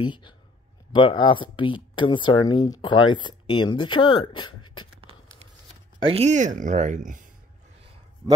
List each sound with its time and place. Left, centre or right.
0.0 s speech: centre
6.0 s speech: right